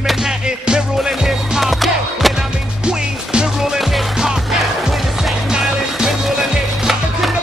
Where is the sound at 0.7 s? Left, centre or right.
Centre.